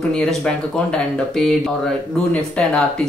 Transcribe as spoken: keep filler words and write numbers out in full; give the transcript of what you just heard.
To nearest bank account and pay or do N E F T and R T.